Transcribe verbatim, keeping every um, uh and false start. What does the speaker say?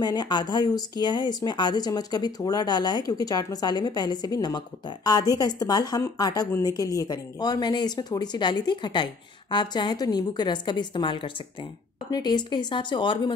मैंने आधा यूज़ किया है, इसमें आधे चम्मच का भी थोड़ा डाला है क्योंकि चाट मसाले में पहले से भी नमक होता है। आधे का इस्तेमाल हम आटा गूंदने के लिए करेंगे। और मैंने इसमें थोड़ी सी डाली थी खटाई, आप चाहें तो नींबू के रस का भी इस्तेमाल कर सकते हैं। अपने टेस्ट के हिसाब से और भी।